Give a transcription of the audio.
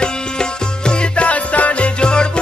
داستان جوڑ۔